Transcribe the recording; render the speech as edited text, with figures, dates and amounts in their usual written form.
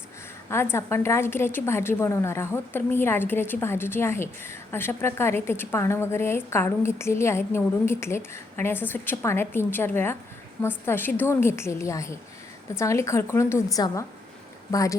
आज आपण राजगिऱ्याची भाजी बनवणार आहोत. तर मी ही राजगिऱ्याची भाजी जी आहे अशा प्रकारे त्याची पानं वगैरे काढून घेतलेली आहेत, निवडून घेतलेत आणि असं स्वच्छ पाण्यात 3-4 वेळा मस्त अशी धुवून घेतलेली आहे. तर चांगली खळखळून धुत जावा भाजी.